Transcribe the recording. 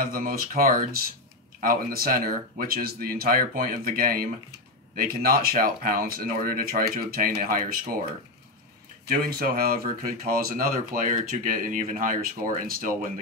Have the most cards out in the center, which is the entire point of the game, they cannot shout pounce in order to try to obtain a higher score. Doing so, however, could cause another player to get an even higher score and still win the